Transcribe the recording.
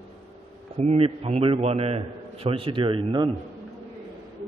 국립박물관에 전시되어 있는.